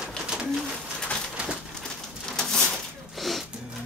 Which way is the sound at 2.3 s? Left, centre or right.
Centre.